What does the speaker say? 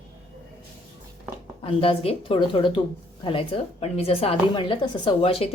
अंदाज घे, थोडं थोडं तूप घालायचं, पण मी जसं आधी म्हणलं तसं 125.